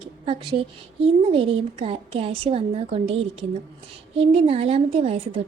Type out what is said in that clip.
പക്ഷേ ഇന്ന് വരെയും ക്യാഷ് വന്നുകൊണ്ടേയിരിക്കുന്നു. എന്റെ 4-ാമത്തെ വയസ്സ് തൊട്ട്.